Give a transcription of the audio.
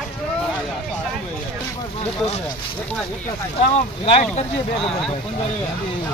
Guide કરજે બે.